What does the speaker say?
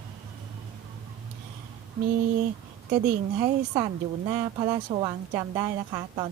มีกระดิ่งให้สั่นอยู่หน้าพระราชวังจำได้นะคะ ตอน